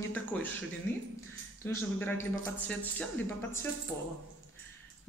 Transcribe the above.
Не такой ширины. Нужно выбирать либо под цвет стен, либо под цвет пола.